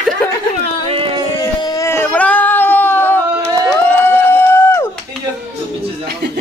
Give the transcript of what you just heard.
¡Bravo!